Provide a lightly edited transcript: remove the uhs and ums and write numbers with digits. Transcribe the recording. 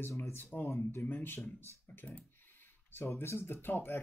On its own dimensions. Okay, so this is the top.